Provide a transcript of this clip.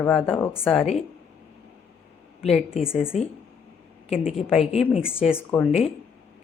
తర్వాత ఒకసారి ప్లేట్ తీసేసి కిందికి పైకి మిక్స్ చేసుకోండి.